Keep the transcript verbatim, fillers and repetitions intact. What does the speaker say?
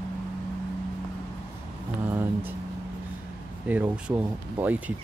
And they're also blighted.